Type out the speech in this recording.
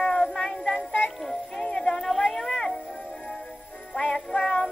Squirrel's mind's uncertain. Gee, you don't know where you're at. Why, a squirrel.